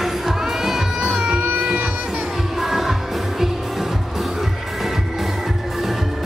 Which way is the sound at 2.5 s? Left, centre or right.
Centre.